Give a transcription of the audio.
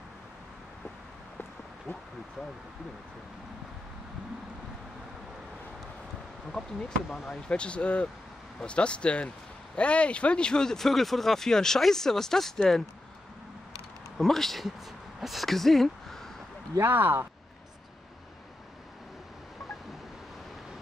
Huch, Polizei, was kommt die denn jetzt her? Wann kommt die nächste Bahn eigentlich? Welches, was ist das denn? Ey, ich will nicht Vögel fotografieren. Scheiße, was ist das denn? Was mache ich denn jetzt? Hast du das gesehen? Ja.